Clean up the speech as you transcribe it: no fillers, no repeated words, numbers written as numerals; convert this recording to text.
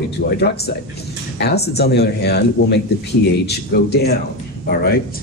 2 hydroxide. Acids, on the other hand, will make the pH go down, all right?